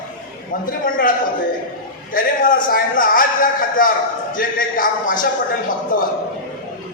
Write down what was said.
मंत्रिमंडळात होते, त्यांनी मला सांगितलं, आज या खात्यावर जे काही काम पाशा पटेल बघतो.